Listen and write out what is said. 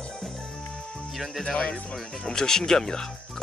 이런 데다가 일부러 엄청 신기합니다.